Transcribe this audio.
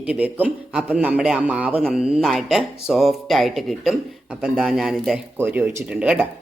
വെക്കും. അപ്പം നമ്മുടെ ആ മാവ് നന്നായിട്ട് സോഫ്റ്റായിട്ട് കിട്ടും. അപ്പം എന്താ ഞാനിത് കോരി ഒഴിച്ചിട്ടുണ്ട് കേട്ടോ.